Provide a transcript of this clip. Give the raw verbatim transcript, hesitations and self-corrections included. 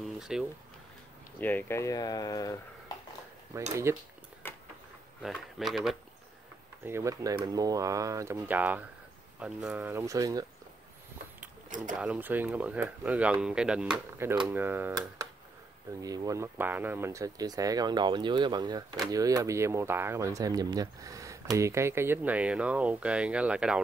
Xíu về cái uh, mấy cái vít này, mấy cái vít mấy cái vít này mình mua ở trong chợ bên uh, Long Xuyên á, trong chợ Long Xuyên các bạn ha. Nó gần cái đình, cái đường uh, đường gì quên mất bà nó, mình sẽ chia sẻ cái bản đồ bên dưới các bạn nha, bên dưới video mô tả các bạn xem giùm nha. Thì cái cái vít này nó ok cái là cái đầu.